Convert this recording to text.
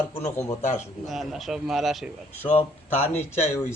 কোনো ক্ষমতা আসুক না। না না, সব মার আশীর্বাদ। সব তার ইচ্ছায়।